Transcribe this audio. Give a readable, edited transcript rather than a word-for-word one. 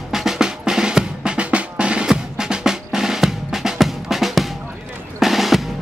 (no speech)